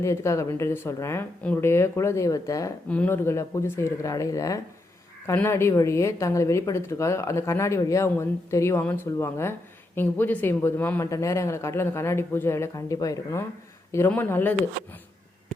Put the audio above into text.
எதுக்காக அப்படின்றத சொல்கிறேன். உங்களுடைய குலதெய்வத்தை முன்னோர்களை பூஜை செய்கிற அறையில் கண்ணாடி வழியே தங்களை வெளிப்படுத்துறதுக்காக அந்த கண்ணாடி வழியாக அவங்க வந்து தெரிவாங்கன்னு சொல்லுவாங்க. நீங்கள் பூஜை செய்யும் போதுமா மற்ற நேரங்களை காட்டிலும் அந்த கண்ணாடி பூஜை அறையில் கண்டிப்பாக இருக்கணும். இது ரொம்ப நல்லது.